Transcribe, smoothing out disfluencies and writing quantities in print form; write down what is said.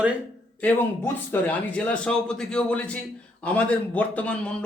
এবং বুথ স্তরে আমি জেলা সভাপতিকেও বলেছি, আমাদের বর্তমান মণ্ডল।